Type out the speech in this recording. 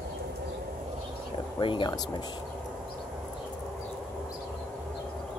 Where are you going, Smooch?